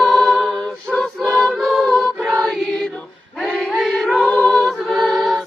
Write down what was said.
Нашу славну Україну, гей, гей, розвеселимо.